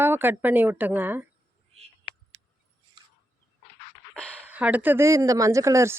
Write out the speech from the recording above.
Cut பண்ணி விட்டேங்க. அடுத்தது இந்த மஞ்சள் கலர்.